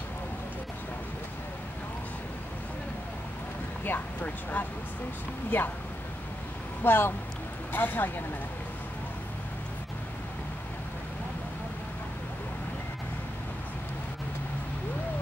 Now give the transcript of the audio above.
Yeah. For a charging station? Yeah. Well, I'll tell you in a minute.